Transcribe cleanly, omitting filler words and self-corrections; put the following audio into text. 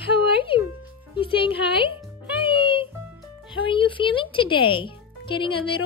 How are you? You saying hi? Hi. How are you feeling today? Getting a little